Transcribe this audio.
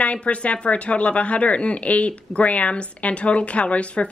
9% for a total of 108 grams and total calories for